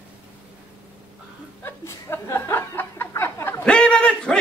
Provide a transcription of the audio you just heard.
Liebe.